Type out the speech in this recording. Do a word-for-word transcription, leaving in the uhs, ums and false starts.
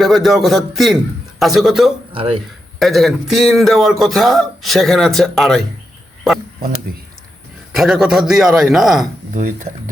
এভাবে দেওয়ার কথা তিন, আছে কত? আড়াই। এই দেখেন, তিন দেওয়ার কথা, সেখানে আছে আড়াই। পৌনে দুই। থাকার কথা দুই আড়াই না? দুই।